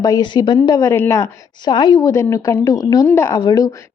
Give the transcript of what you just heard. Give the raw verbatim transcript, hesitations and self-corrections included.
ಬಯಸಿ ಬಂದವರೆಲ್ಲ ಸಾಯುವುದನ್ನು ಕಂಡು ನೊಂದ ಅವಳು.